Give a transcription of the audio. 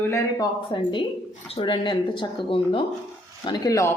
Jewellery box అండి. చూడండి ఎంత చక్కగా ఉందో. మనకి లోపల.